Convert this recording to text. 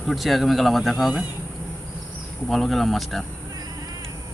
করছি, আগামীকাল আবার দেখা হবে। খুব ভালো গেলাম মাছটা।